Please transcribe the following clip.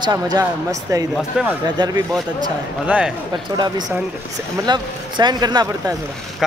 अच्छा मजा है, मस्त है इधर। मस्त है, मजा। वेदर भी बहुत अच्छा है। मजा है, पर थोड़ा अभी सहन, मतलब सहन करना पड़ता है थोड़ा।